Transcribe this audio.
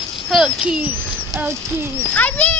Hookey, hookey. I win.